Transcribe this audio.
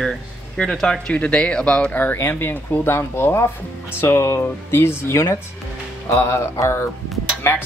Here to talk to you today about our ambient cool down blow off. So these units are max.